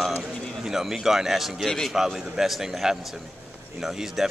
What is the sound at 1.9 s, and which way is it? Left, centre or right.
Speech, centre.